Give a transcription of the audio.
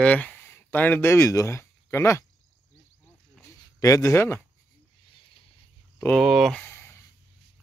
તાણ દેવી જો હે કે ના ભેજ છે ને તો.